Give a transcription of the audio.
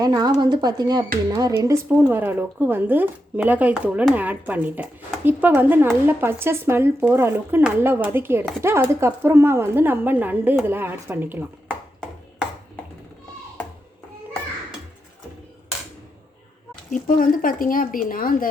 நான் வந்து பார்த்திங்க அப்படின்னா 2 ஸ்பூன் வர அளவுக்கு வந்து மிளகாய் தூளை நான் ஆட் பண்ணிட்டேன். இப்போ வந்து நல்லா பச்சை ஸ்மெல் போகிற அளவுக்கு நல்லா வதக்கி எடுத்துகிட்டு அதுக்கப்புறமா வந்து நம்ம நண்டு இதில் ஆட் பண்ணிக்கலாம். இப்போ வந்து பார்த்திங்க அப்படின்னா அந்த